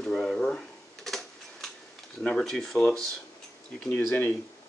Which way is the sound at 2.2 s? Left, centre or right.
Centre.